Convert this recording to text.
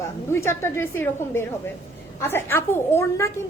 দুই চারটা ড্রেস এরকম বের হবে। আচ্ছা আপু, ওড়না কিন্তু।